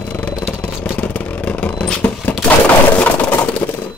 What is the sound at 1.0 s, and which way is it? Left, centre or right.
Vehicle, left.